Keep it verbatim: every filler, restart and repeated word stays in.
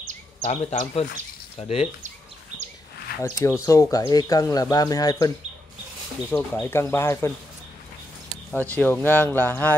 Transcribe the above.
tám mươi tám phân cả đế. À, chiều sâu cả e căng là ba mươi hai phân. Chiều sâu cả e căng ba mươi hai phân. À, chiều ngang là hai.